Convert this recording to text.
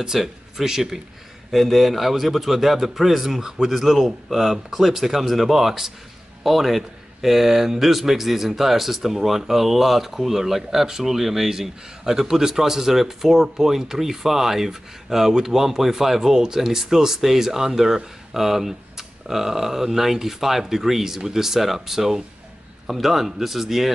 That's it, free shipping. And then I was able to adapt the Prism with these little clips that comes in the box on it, and this makes this entire system run a lot cooler, like absolutely amazing. I could put this processor at 4.35 with 1.5 volts, and it still stays under 95 degrees with this setup. So I'm done. This is the end.